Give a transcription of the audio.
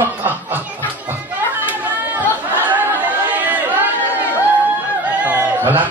Malapit.